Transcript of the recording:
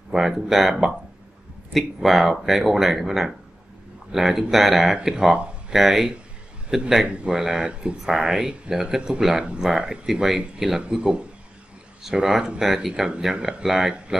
Và chúng ta bật tích vào cái ô này các bạn, là chúng ta đã kích hoạt cái tính năng gọi là chuột phải để kết thúc lệnh và activate cái lệnh cuối cùng. Sau đó chúng ta chỉ cần nhấn apply.